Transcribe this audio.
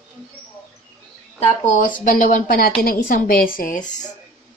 Tapos, banlawan pa natin ng isang beses.